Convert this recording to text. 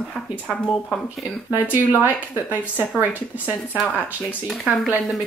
I'm happy to have more pumpkin. And I do like that they've separated the scents out actually, so you can blend them if